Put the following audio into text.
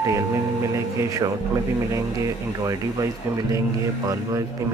Tell में भी मिलेंगे, शॉर्ट में भी मिलेंगे, एम्ब्रॉयडरी वाइज भी मिलेंगे, पर्ल वाइज भी।